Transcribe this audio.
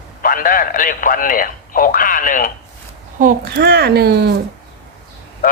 ฝันได้เลขฝันเนี่ย651 651